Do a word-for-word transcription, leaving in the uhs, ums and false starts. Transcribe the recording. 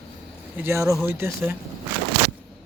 এই যে আরও হইতেছে।